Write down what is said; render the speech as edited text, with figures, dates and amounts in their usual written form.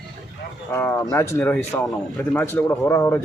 Match నిర్వహిస్తూ ఉన్నాము. ప్రతి మ్యాచ్లో కూడా హోరాహోరా.